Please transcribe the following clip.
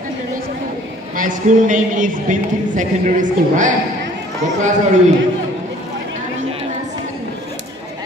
Secondary School. My school name is Bintin Secondary School, right? What class are you in? I'm in class 3.